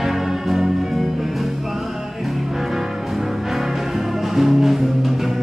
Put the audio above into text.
Doing fine. Now I wasn't.